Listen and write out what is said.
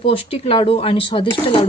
पौष्टिक लाडू आणि स्वादिष्ट लाडू.